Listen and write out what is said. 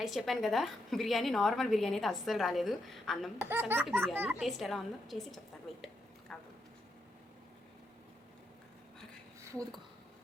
చెప్పాను కదా, బిర్యానీ నార్మల్ బిర్యానీ అయితే అస్సలు రాలేదు. అన్నం సంగటి బిర్యానీ టేస్ట్ ఎలా ఉందో చేసి చెప్తాను. వెయిట్, ఊదుకో.